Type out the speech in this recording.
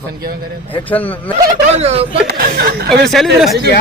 Action. હવે celebration.